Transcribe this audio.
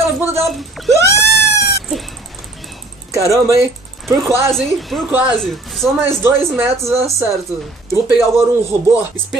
A bunda dela. Caramba, hein? Por quase, hein? Por quase. Só mais 2 metros eu acerto. Eu vou pegar agora um robô.